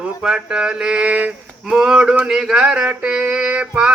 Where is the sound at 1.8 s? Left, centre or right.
Centre.